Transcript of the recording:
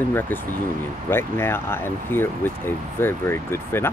Records Reunion. Right now, I am here with a very, very good friend. I